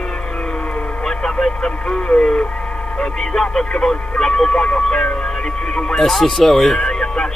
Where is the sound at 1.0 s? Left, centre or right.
Centre.